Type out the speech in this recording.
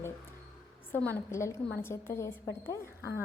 So మన పిల్లలకి మన చేతితో చేసి పెడితే.